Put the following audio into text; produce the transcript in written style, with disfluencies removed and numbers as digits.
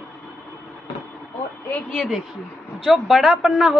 और एक ये देखिए, जो बड़ा पन्ना।